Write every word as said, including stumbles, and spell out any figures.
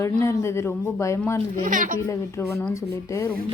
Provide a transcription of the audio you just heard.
இருந்தது. ரொம்ப பயமாக இருந்தது, எங்கே கீழே விட்டுருவணும்னு சொல்லிட்டு ரொம்ப.